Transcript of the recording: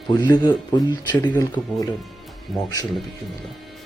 പുൽച്ചെടികൾക്ക് പോലും മോക്ഷം ലഭിക്കുന്നില്ല.